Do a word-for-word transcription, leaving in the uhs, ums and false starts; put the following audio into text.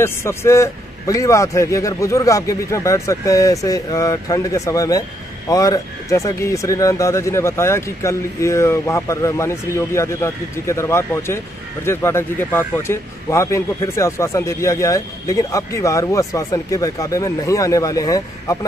सबसे बड़ी बात है कि अगर बुजुर्ग आपके बीच में बैठ सकते हैं ऐसे ठंड के समय में, और जैसा कि श्री नारायण दादा जी ने बताया कि कल वहाँ पर माननीय श्री योगी आदित्यनाथ जी के दरबार पहुँचे, ब्रजेश पाठक जी के पास पहुँचे, वहाँ पे इनको फिर से आश्वासन दे दिया गया है, लेकिन अब की बार वो आश्वासन के बहकावे में नहीं आने वाले हैं। अपना।